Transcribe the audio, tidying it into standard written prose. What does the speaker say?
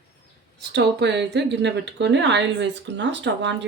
Stove పై అయితే గిన్నె పెట్టుకొని ఆయిల్ వేసుకున్నా. Stove on.